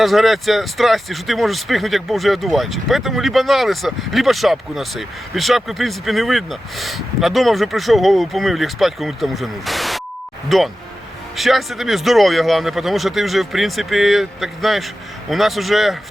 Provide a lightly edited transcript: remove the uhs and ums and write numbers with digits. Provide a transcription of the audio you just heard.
Розгоряться страсті, що ти можеш спихнути, як божий одуванчик. Поэтому либо на лысо, либо шапку носи. Під шапкою, в принципі, не видно. А дома вже прийшов, голову помив, ліг спать, кому ти там уже нужен. Дон. Щастя тобі, здоров'я, головне, потому що ти вже, в принципі, так знаєш, у нас уже.